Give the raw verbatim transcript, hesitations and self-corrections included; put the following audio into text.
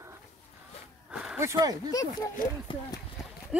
Which way? This way.